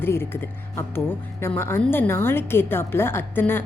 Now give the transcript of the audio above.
இருக்குது. அப்போது நம்ம அந்த நாளுக்கு ஏற்றாப்புல அத்தனை.